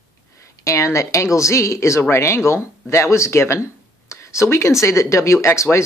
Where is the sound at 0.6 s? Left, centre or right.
Left.